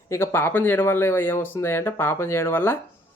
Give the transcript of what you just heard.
ఇక పాపం చేయడం వల్ల ఏమొస్తుంది అంటే పాపం చేయడం వల్ల